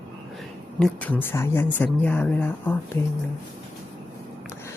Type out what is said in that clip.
นึกถึงสายัณห์สัญญาเวลาอ้อเพลงเลย